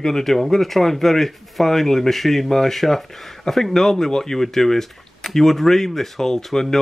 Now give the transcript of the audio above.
Going to do, I'm going to try and very finely machine my shaft. I think normally what you would do is you would ream this hole to a